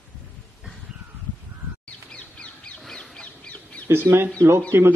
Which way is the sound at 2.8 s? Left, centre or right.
Centre.